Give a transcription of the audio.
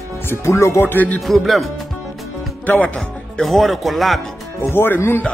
Si pullo gooto heɓi problème, tawata e hoore ko laaɓi, e hoore nunɗal.